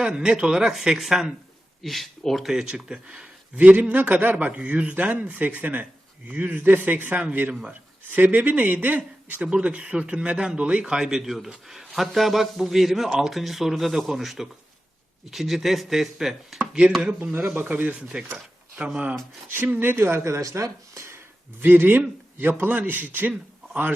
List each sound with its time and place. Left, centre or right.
0.0 s a man's voice: centre
2.5 s a man's voice: centre
17.3 s a man's voice: right
18.1 s speech: centre
19.6 s speech: right
21.6 s a man's voice: right